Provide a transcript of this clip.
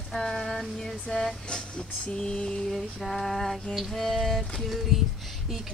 Aan je zij. Ik zie je graag en heb je lief. Ik